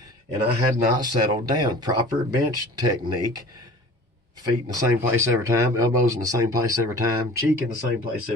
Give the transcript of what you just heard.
And I had not settled down. Proper bench technique. Feet in the same place every time, elbows in the same place every time, cheek in the same place.